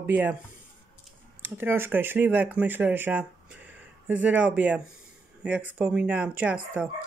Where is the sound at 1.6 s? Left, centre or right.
Centre.